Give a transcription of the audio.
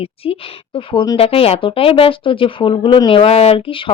দিচ্ছি। তো ফোন দেখায় এতটাই ব্যস্ত যে ফুলগুলো নেওয়ার আর কি।